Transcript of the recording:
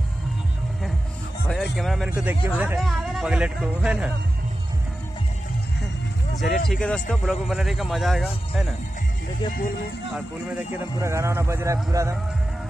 और यार कैमरामैन को देखिए उधर पगलेट को, है ना। चलिए ठीक है दोस्तों, ब्लॉग में बने रहिएगा, मजा आएगा, है ना। देखिए पुल में, और पुल में देखिए एकदम पूरा गाना वाना बज रहा है पूरा एकदम।